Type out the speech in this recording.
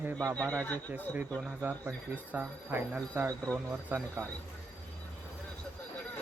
आहे बाबाराजे केसरी 2025चा फायनलचा ड्रोनवरचा निकाल.